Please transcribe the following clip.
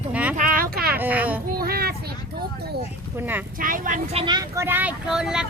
ถุงเท้าค่ะ เออ 3 คู่50ถูกถูก คุณน่ะ ใช้วันชนะก็ได้คนละ